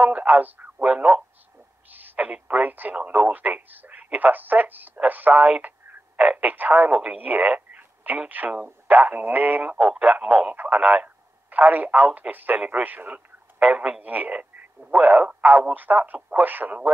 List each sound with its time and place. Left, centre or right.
0.0 s speech: right
1.9 s a sound: right
2.4 s speech: right
3.0 s speech: right
14.3 s radio: right
14.9 s speech: right